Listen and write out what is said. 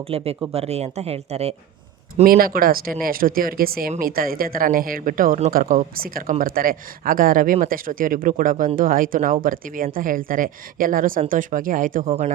ಹೋಗಲೇಬೇಕು ಬರ್ರಿ ಅಂತ ಹೇಳ್ತಾರೆ. ಮೀನಾ ಕೂಡ ಅಷ್ಟೇ, ಶ್ರುತಿಯವ್ರಿಗೆ ಸೇಮ್ ಇದೇ ಥರನೇ ಹೇಳಿಬಿಟ್ಟು ಅವ್ರನ್ನೂ ಒಪ್ಪಿಸಿ ಕರ್ಕೊಂಬರ್ತಾರೆ. ಆಗ ರವಿ ಮತ್ತು ಶ್ರುತಿಯವರಿಬ್ಬರು ಕೂಡ ಬಂದು ಆಯಿತು ನಾವು ಬರ್ತೀವಿ ಅಂತ ಹೇಳ್ತಾರೆ. ಎಲ್ಲರೂ ಸಂತೋಷವಾಗಿ ಆಯಿತು ಹೋಗೋಣ.